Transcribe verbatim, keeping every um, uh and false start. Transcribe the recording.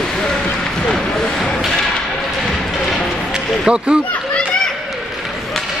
Go, Coop.